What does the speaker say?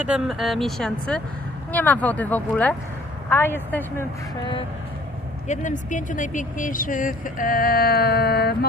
7 miesięcy. Nie ma wody w ogóle, a jesteśmy przy jednym z pięciu najpiękniejszych.